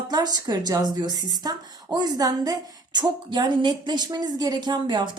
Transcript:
Çıkaracağız diyor sistem. O yüzden de çok yani netleşmeniz gereken bir hafta.